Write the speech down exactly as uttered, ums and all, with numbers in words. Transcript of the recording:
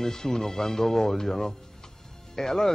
Nessuno quando vogliono. E allora.